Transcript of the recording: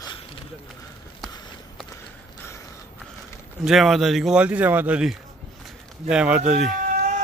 जय माता दी गोपाल जी, जय माता दी, जय माता दी।